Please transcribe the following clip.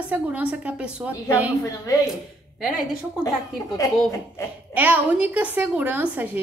Segurança que a pessoa tem. E já não foi no meio? Peraí, deixa eu contar aqui pro povo. É a única segurança, gente.